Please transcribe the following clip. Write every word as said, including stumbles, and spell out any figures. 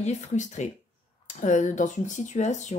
Frustré euh, dans une situation.